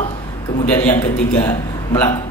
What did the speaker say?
Kemudian yang ketiga, melakukan